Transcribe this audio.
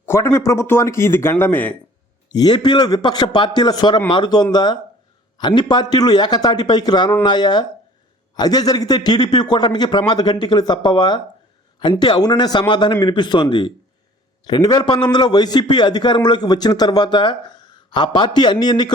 కూటమి ప్రభుత్వానికి ఇది గండమే. ఏపీలో విపక్ష పార్టీల స్వరం మారుతోందా? అన్ని పార్టీలు ఏకతాటిపైకి రానున్నాయా? అదే జరిగితే టీడీపీ కూటమికి ప్రమాద గంటికలు తప్పవా? అంటే అవుననే సమాధానం వినిపిస్తోంది. 2019లో వైసీపీ అధికారంలోకి వచ్చిన తర్వాత ఆ పార్టీ అన్ని ఎన్నికల్లో